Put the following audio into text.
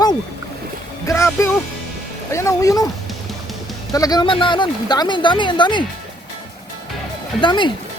Wow! Grabe oh! Ayan oh, ayun oh. Talaga naman na ano, ang dami, ang dami, ang dami. Ang dami.